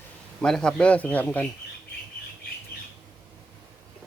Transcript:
มาเลยครับเด้อแซ่บๆกัน